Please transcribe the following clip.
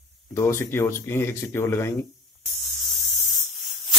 2 सीटी हो चुकी हैं, एक सीटी और लगाएंगे।